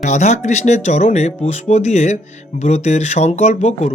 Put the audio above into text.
রাধা কৃষ্ণের চরণে পুষ্প দিয়ে ব্রতের সংকল্প করুন।